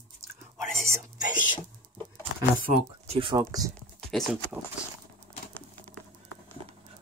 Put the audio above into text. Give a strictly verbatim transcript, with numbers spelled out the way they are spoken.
Wanna see some fish? And a frog, two frogs. Here's some frogs.